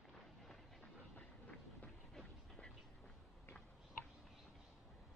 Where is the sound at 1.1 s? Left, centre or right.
Left.